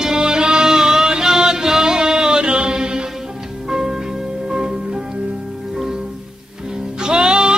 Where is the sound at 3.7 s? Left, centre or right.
Centre.